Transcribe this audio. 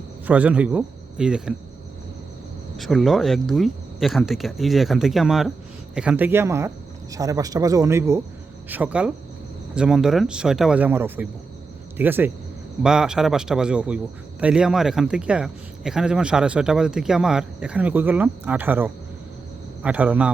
প্রয়োজন হইব। এই দেখেন 16 1 2, এখান থেকে এই যে এখান থেকে আমার 5:30 বাজে অন হইব, সকাল যেমন ধরেন 6টা বাজে আমার অফ হইব, ঠিক আছে, বা 5:30 বাজে অফ হইব। তাইলে আমার এখান থেকে এখানে যেমন 6:30 বাজে থেকে আমার এখানে আমি কই করলাম 18 18 না।